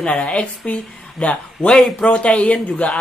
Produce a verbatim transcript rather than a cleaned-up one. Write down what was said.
Ada X P, ada whey protein juga.